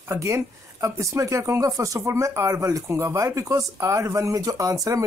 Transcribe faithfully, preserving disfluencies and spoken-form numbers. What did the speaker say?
Again अब इसमें क्या करूंगा, first of all मैं आर वन लिखूंगा। Why? Because are one में जो आंसर है।